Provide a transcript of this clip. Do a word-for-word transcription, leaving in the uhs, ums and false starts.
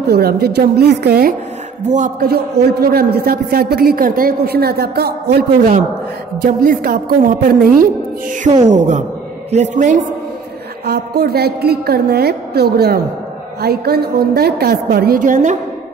Programme जो जंपलिस्क है वो आपका जो ऑल प्रोग्राम है, जैसे आप इस साइड पर क्लिक करते हैं क्वेश्चन आता है आपका ऑल प्रोग्राम, जंपलिस्क आपको वहाँ पर नहीं शो होगा। क्लियर स्टूडेंट्स, आपको राइट क्लिक करना है program icon on the task bar, ये जो है ना।